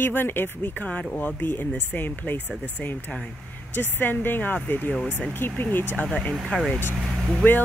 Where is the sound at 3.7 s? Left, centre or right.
Left.